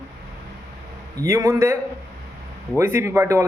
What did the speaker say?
ఈ ముందే YCP party వాళ్ళు.